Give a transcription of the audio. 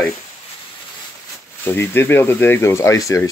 So he did be able to dig. There was ice there. He